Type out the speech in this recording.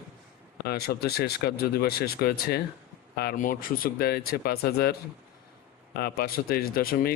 সপ্তাহের শেষ কার্য দিবস শেষ করেছে। আর মোট সূচক দাঁড়িয়েছে 5,523।